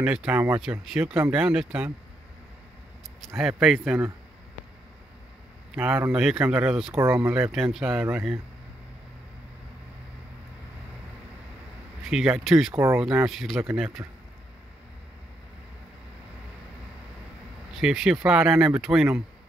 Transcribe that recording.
This time, watch her. She'll come down this time. I have faith in her. I don't know. Here comes that other squirrel on my left-hand side right here. She's got two squirrels now she's looking after. See if she'll fly down in between them.